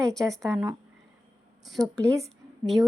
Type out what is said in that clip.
Try చేస్తాను. So please view.